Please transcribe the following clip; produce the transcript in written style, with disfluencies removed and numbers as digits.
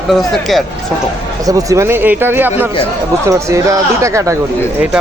আপনার হচ্ছে ক্যাট ছোট। আচ্ছা বুঝছি, মানে এইটারই আপনার cat। বুঝতে পারছি, এটা দুইটা ক্যাটাগরি, এটা।